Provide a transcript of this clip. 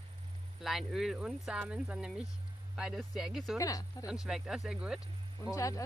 Leinöl und Samen sind nämlich beides sehr gesund und schmeckt auch sehr gut. Und hat